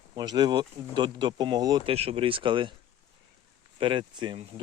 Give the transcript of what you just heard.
Можливо, допомогло те, що бризкали перед цим.